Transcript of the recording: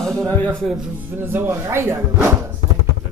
Was du da wieder für eine Sauerei da gemacht hast, ne?